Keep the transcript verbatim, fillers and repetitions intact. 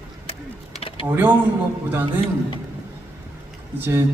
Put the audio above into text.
어려운 것보다는 이제.